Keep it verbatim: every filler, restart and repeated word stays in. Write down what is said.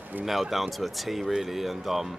We nailed down to a T really, and um,